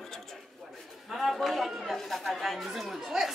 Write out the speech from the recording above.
Mama boy akija tafadhali.